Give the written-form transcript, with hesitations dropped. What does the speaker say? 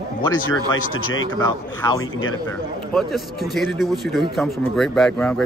What is your advice to Jake about how he can get it there? Well, just continue to do what you do. He comes from a great background, great.